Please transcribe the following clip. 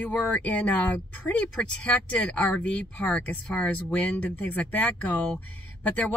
We were in a pretty protected RV park as far as wind and things like that go, but there